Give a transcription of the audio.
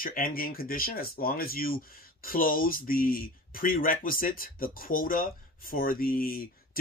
Your end game condition, as long as you close the prerequisite, the quota for the